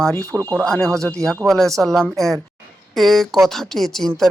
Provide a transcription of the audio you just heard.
মারিফুল কোরআনে হযরত ইয়াকুব আলাইহিস সালাম এর এ কথাটি চিন্তার।